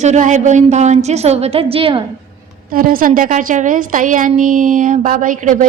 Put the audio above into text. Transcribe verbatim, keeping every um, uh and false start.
सुरू आहे बहीण भावांचे सोबतच जेवण. तर संध्याकाळच्या वेळेस ताई आणि बाबा इकडे.